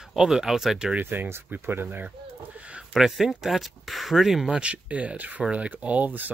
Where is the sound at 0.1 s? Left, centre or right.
Centre.